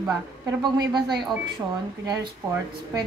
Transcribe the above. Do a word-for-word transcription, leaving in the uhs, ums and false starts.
Iba. Pero pag may iba tayong option, kunyari sports, pwede.